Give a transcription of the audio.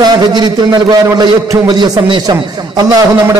സാഹചര്യത്തിൽ നൽകുവാനുള്ള ഏറ്റവും വലിയ സന്ദേശം. അള്ളാഹു നമ്മുടെ